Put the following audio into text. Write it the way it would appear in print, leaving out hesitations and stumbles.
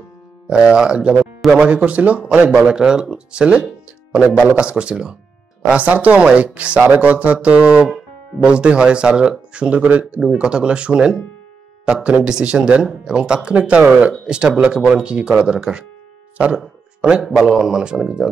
যেমন আমাকে করছিল, অনেক ভালো একটা ছেলে, অনেক ভালো কাজ করছিল। স্যার তো অমায়িক, স্যারের কথা তো বলতে হয়, স্যার সুন্দর করে রোগীর কথাগুলো শুনেন, তাৎক্ষণিক ডিসিশন দেন এবং তাৎক্ষণিক তার স্টাফগুলোকে বলেন কি কি করা দরকার। স্যার অনেক ভালো মানুষ, অনেক।